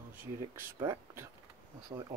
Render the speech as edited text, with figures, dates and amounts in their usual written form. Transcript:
As you'd expect. I thought.